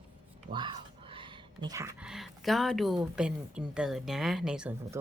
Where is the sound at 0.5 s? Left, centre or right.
Right.